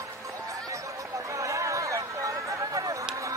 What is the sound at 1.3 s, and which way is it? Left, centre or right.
Chatter, right.